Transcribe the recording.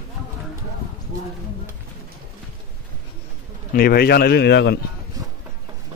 नैबेहाय जानाय लोंनाय जागोन।